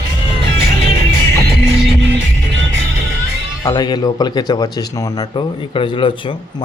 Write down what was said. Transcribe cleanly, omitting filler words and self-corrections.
అలాగే లోపలికైతే వచ్చేసినాం అన్నట్టు. ఇక్కడ చూడొచ్చు.